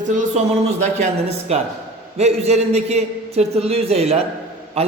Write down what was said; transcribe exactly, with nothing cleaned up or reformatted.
Tırtırlı somunumuz da kendini sıkar ve üzerindeki tırtırlı yüzeyler.